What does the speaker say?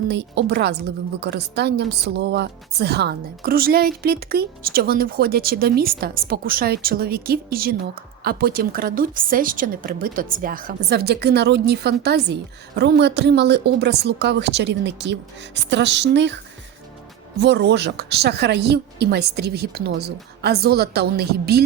Образливим використанням слова «цигани». Кружляють плітки, що вони, входячи до міста, спокушають чоловіків і жінок, а потім крадуть все, що не прибито цвяхом. Завдяки народній фантазії роми отримали образ лукавих чарівників, страшних ворожок, шахраїв і майстрів гіпнозу, а золота у них більше.